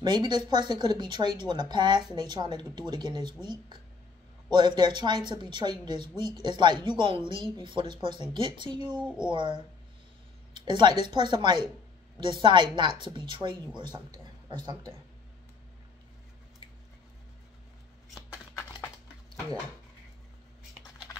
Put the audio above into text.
Maybe this person could have betrayed you in the past and they trying to do it again this week. Or if they're trying to betray you this week, it's like you going to leave before this person get to you. Or it's like this person might decide not to betray you or something. Or something. Yeah.